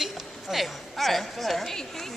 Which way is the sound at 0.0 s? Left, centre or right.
Centre.